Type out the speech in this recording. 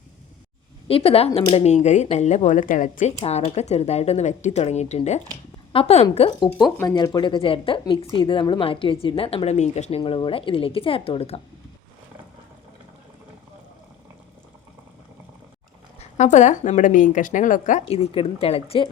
ഇപ്പോൾ ദാ നമ്മുടെ മീൻകറി നല്ലപോലെ തിളച്ച് ചാറൊക്കെ ചെറുതായിട്ടൊന്ന് വറ്റി തുടങ്ങിയിട്ടുണ്ട്. അപ്പോൾ നമുക്ക് ഉപ്പും മഞ്ഞൾപ്പൊടിയൊക്കെ ചേർത്ത് മിക്സ് ചെയ്ത് നമ്മൾ മാറ്റി വെച്ചിരുന്ന നമ്മുടെ മീൻ കഷ്ണങ്ങളും കൂടെ ഇതിലേക്ക് ചേർത്ത് കൊടുക്കാം. അപ്പോൾ ദാ നമ്മുടെ മീൻ കഷ്ണങ്ങളൊക്കെ ഇതിൽ കിടന്ന് തിളച്ച്